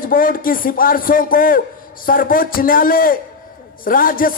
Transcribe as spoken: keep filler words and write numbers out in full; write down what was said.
Board की सिफारिशों को सर्वोच्च न्यायालय, राज्य।